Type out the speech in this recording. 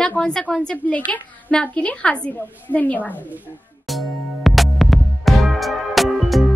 कौन सा कॉन्सेप्ट लेके मैं आपके लिए हाजिर हूँ। धन्यवाद।